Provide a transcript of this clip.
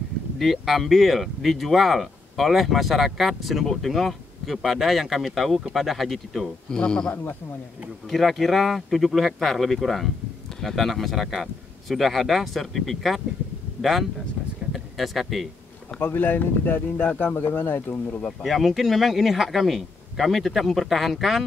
Diambil, dijual oleh masyarakat Seunumbok Teungoh kepada yang kami tahu kepada Haji Tito. Berapa Pak luas semuanya? Kira-kira 70 hektar lebih kurang, nah, tanah masyarakat. Sudah ada sertifikat dan SKT. Apabila ini tidak diindahkan, bagaimana itu menurut Bapak? Ya, mungkin memang ini hak kami. Kami tetap mempertahankan.